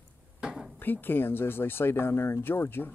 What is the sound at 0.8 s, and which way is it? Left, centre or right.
Speech, left.